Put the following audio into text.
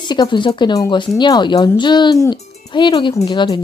가 분석해 놓은 것은요, 연준 회의록이 공개가 됐는데.